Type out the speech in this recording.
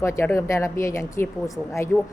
ก็จะเริ่มได้รับเบี้ยยังชีพผู้สูงอายุ